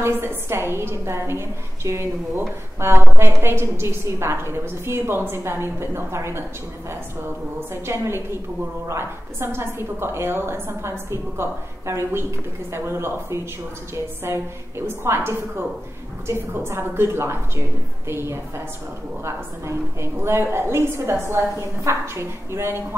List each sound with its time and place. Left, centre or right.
0.0 s a woman's voice: right
7.7 s a woman's voice: right